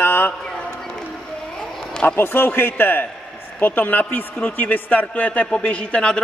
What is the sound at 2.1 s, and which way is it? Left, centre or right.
A man's voice, left.